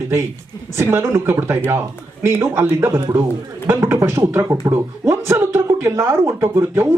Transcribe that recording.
ಇದೆ, ಸಿನಿಮಾನು ನುಗ್ಕ ಬಿಡ್ತಾ ಇದ್ಯಾ ನೀನು? ಅಲ್ಲಿಂದ ಬಂದ್ಬಿಡು, ಬಂದ್ಬಿಟ್ಟು ಫಸ್ಟ್ ಉತ್ತರ ಕೊಟ್ಬಿಡು. ಒಂದ್ಸಲ ಉತ್ತರ ಕೊಟ್ಟು ಎಲ್ಲಾರು ಹೊಂಟೋಗ್ರು. ದೇವ್ರು.